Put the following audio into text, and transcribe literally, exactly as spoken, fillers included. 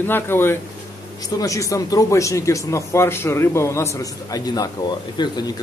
Одинаковые. Что на чистом трубочнике, что на фарше, рыба у нас растет одинаково. Эффекта никакого.